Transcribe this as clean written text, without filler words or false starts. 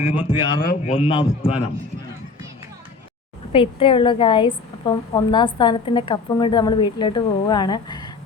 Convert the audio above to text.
26 ഒന്നാം സ്ഥാനം. അപ്പോൾ ഇത്രയേ ഉള്ളൂ ഗായ്സ്. അപ്പം ഒന്നാം സ്ഥാനത്തിന്റെ കപ്പും കൊണ്ട് നമ്മൾ വീട്ടിലോട്ട് പോവുകയാണ്.